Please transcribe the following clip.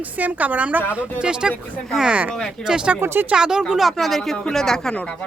Same cover. আমরা চেষ্টা করছি চাদরগুলো আপনাদেরকে খুলে দেখানোর।